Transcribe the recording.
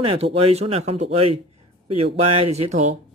Nào thuộc y, số nào không thuộc y. Ví dụ 3 thì sẽ thuộc.